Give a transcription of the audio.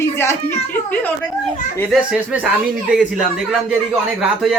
যাই। এদের শেষমেশ আমি নিতে গেছিলাম, দেখলাম যে এদিকে অনেক রাত হয়ে।